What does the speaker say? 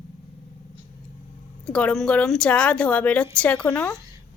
গরম গরম চা, ধোয়া বেরোচ্ছে এখনো।